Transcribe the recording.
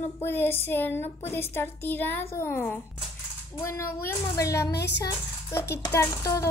No puede ser, no puede estar tirado. Bueno, voy a mover la mesa, voy a quitar todo.